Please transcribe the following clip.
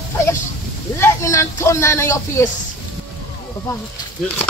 Fire, lightning and thunder in your face. Papa.